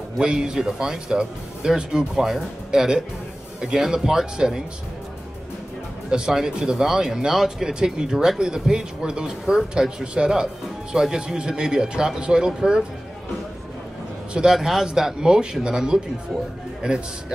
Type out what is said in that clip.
Way easier to find stuff. There's Oochoir, edit. Again, the part settings. Assign it to the volume. Now it's going to take me directly to the page where those curve types are set up. So I just use it maybe a trapezoidal curve. So that has that motion that I'm looking for. And it's